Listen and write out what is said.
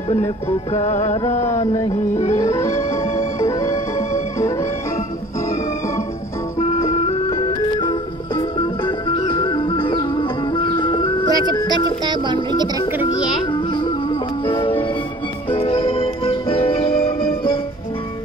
ने पुकारा नहीं। पूरा चिपका चिपका बाउंड्री की तरह कर दिया है।